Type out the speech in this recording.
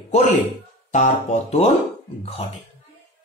করলে তার পতন ঘটে।